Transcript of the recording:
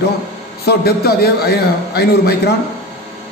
So depth அதே 500 micron.